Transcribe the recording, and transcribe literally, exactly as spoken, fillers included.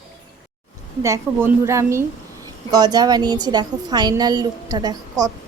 দেখো বন্ধুরা, আমি গজা বানিয়েছি। দেখো ফাইনাল লুকটা দেখো কত।